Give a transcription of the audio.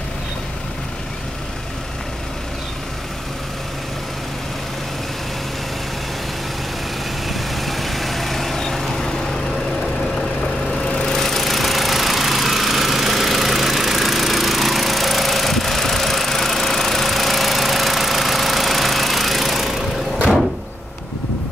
(no speech)